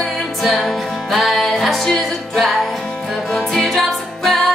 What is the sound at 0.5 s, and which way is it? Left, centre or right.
Music, centre.